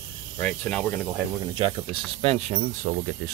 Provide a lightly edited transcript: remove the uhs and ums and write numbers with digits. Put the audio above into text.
Right, so now we're gonna go ahead and we're gonna jack up the suspension. So we'll get this